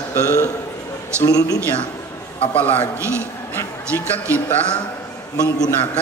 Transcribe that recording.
Ke seluruh dunia, apalagi jika kita menggunakan.